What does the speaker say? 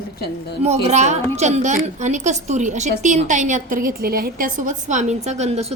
चंदन, मोगरा, चंदन आणि कस्तुरी असे तीन ताईने अत्तर घेतलेले आहेत. त्यासोबत स्वामींचा गंध.